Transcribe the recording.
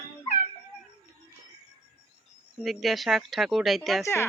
দিক দিয়ে শাক ঠাকুর উড়াইতে আছে।